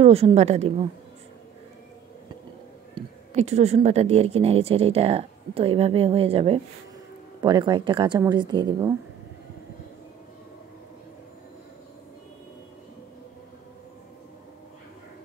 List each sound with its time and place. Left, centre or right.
0.0 s a woman's voice: right
2.9 s a woman's voice: right